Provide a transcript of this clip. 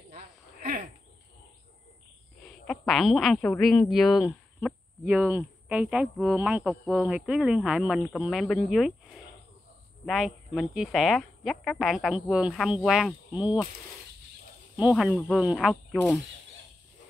Các bạn muốn ăn sầu riêng vườn, mít vườn, cây trái vườn, măng cụt vườn thì cứ liên hệ mình, comment bên dưới. Đây, mình chia sẻ dắt các bạn tận vườn tham quan, mua mô hình vườn ao chuồng.